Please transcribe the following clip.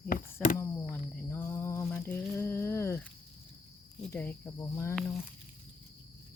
เฮ็ดสมมวนแท้น้อมาเด้อ ผู้ใดก็บ่มาเนาะ